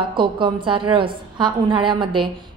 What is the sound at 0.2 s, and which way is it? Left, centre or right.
A woman's voice, right.